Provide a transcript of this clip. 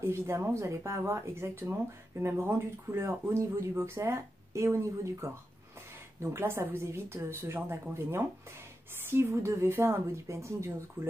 Évidemment, vous n'allez pas avoir exactement le même rendu de couleur au niveau du boxer et au niveau du corps. Donc là, ça vous évite ce genre d'inconvénient. Si vous devez faire un body painting d'une autre couleur,